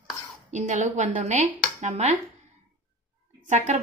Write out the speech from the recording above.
இந்த அளவுக்கு வந்தோடனே நம்ம சர்க்கரை.